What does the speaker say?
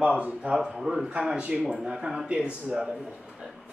报纸讨论，看看新闻啊，看看电视啊等等。